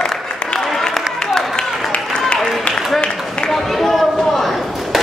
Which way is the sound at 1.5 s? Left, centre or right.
Left.